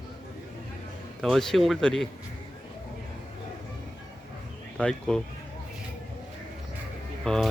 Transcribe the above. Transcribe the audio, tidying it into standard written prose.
다양한 식물들이 다 있고.